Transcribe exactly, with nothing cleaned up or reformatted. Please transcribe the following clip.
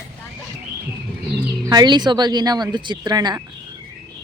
ಹಳ್ಳಿ ಸೊಬಗಿನ ಒಂದು ಚಿತ್ರಣ.